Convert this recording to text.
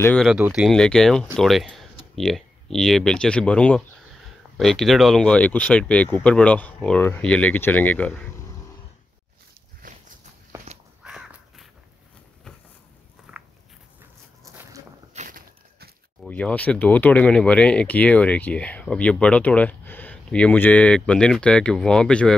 वगैरह 2-3 लेके आया हूँ तोड़े, ये बेलचे से भरूँगा, एक इधर डालूँगा, एक उस साइड पे, एक ऊपर बड़ा, और ये लेके चलेंगे घर। तो यहाँ से 2 तोड़े मैंने भरे हैं, एक ये और एक ये। अब ये बड़ा तोड़ा है, तो ये मुझे एक बंदे ने बताया कि वहाँ पे जो है।